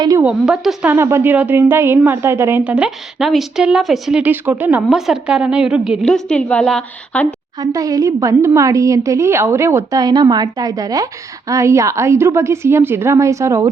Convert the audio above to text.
ಇಲ್ಲಿ 9 ಸ್ಥಾನ ಬಂದಿರೋದ್ರಿಂದ ಏನು ಮಾಡ್ತಾ ಇದ್ದಾರೆ ಅಂತಂದರೆ, ನಾವು ಇಷ್ಟೆಲ್ಲ ಫೆಸಿಲಿಟೀಸ್ ಕೊಟ್ಟು ನಮ್ಮ ಸರ್ಕಾರನ ಇವರು ಗೆಲ್ಲಿಸ್ತಿಲ್ವಲ್ಲ ಅಂತ ಅಂತ ಹೇಳಿ ಬಂದ್ ಮಾಡಿ ಅಂತೇಳಿ ಅವರೇ ಒತ್ತಾಯನ ಮಾಡ್ತಾ ಇದ್ದಾರೆ. ಇದ್ರ ಬಗ್ಗೆ CM Siddaramaiah sir ಅವರು.